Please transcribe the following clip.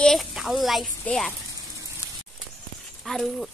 A cow lies there. আৰু।